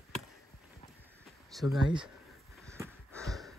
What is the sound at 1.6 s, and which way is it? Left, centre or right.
Speech, centre.